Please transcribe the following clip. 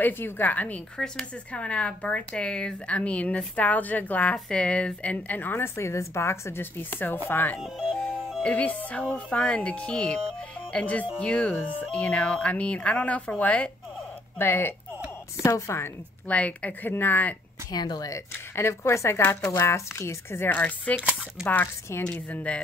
If you've got, I mean, Christmas is coming up, birthdays, I mean, nostalgia glasses, and honestly, this box would just be so fun. It'd be so fun to keep and just use, you know? I mean, I don't know for what, but so fun. Like, I could not handle it. And of course, I got the last piece because there are 6 box candies in this.